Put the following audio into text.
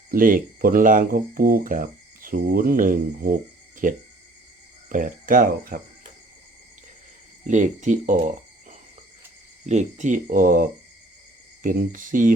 เลขผลลางของปูกับ 016789 ครับ เลขที่ออก เลขที่ออกเป็น